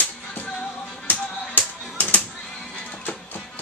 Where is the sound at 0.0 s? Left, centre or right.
Left.